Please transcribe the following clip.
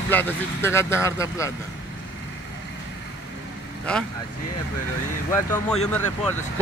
Plata, si tú te gastas harta plata. ¿Ah? Así es, pero igual todo modo yo me reporto.